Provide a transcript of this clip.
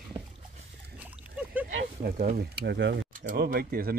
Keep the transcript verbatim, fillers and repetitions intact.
Hvad gør vi? Hvad gør vi? Jeg håber ikke, det er sådan.